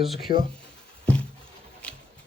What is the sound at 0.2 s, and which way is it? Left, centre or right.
Speech, left.